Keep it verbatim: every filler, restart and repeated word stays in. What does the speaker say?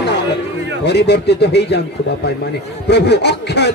ପରିବର୍ତ୍ତିତ ହେଇଯାଆନ୍ତୁ ବାପା ମାନେ। ପ୍ରଭୁ ଅକ୍ଷୟ।